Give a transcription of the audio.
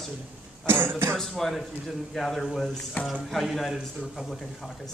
The first one, if you didn't gather, was how united is the Republican caucus?